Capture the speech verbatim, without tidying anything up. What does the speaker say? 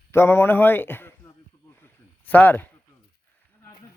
তো আমার মনে হয় স্যার।